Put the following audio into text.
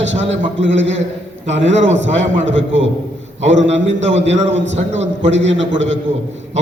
ಶಾಲೆ ಮಕ್ಕಳುಗಳಿಗೆ ನಾನೇನಾರು ಒಂದು ಸಹಾಯ ಮಾಡಬೇಕು, ಅವರು ನನ್ನಿಂದ ಒಂದು ಏನಾರು ಒಂದು ಸಣ್ಣ ಒಂದು ಕೊಡುಗೆಯನ್ನು ಕೊಡಬೇಕು.